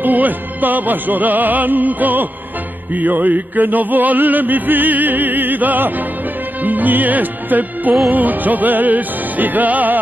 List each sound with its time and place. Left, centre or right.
0.0 s music: right